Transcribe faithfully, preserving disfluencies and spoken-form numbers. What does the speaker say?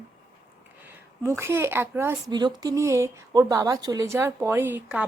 মুখে একরাশ বিরক্তি নিয়ে ওর বাবা চলে যাওয়ার পরেই।